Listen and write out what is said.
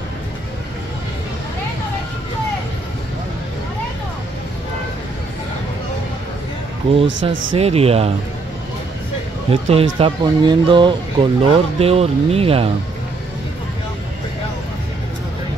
Cosa seria. Esto se está poniendo color de hormiga.